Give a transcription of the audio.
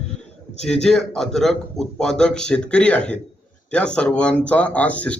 जे जे अद्रक उत्पादक शेतकरी आहेत त्या सर्वांचा आज.